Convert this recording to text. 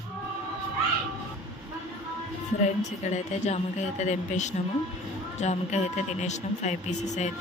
Friends, ఇక్కడైతే జామకాయ అయితే తెంపేసినాము. జామకాయ అయితే తినేసినాం, 5 పీసెస్ అయితే.